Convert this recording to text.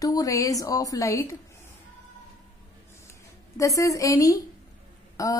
Two rays of light. This is any